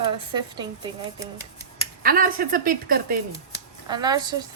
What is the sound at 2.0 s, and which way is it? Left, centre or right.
A woman's voice, right.